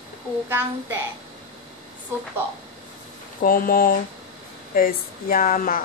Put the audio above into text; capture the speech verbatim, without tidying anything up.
Jugante, fútbol. ¿Cómo se llama?